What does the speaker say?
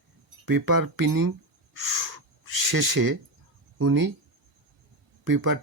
Paper pinning শেষে উনি paper.